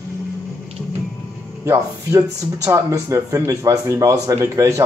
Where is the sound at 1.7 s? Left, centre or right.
Right.